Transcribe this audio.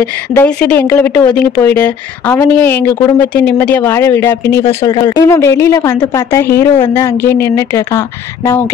தயவுசெய்து எங்களை விட்டு ஒதுங்கி போயிடு, அவனையும் எங்க குடும்பத்தையும் நிம்மதியா வாழ விடு அப்படின்னு இவ சொல்றான். இவன் வெளியில வந்து பார்த்தா ஹீரோ வந்து அங்கேயே நின்னுட்டு இருக்கான். நான்.